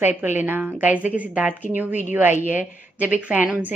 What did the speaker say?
कर लेना। गाइस देखिए सिद्धार्थ की न्यू वीडियो आई है, जब एक फैन उनसे।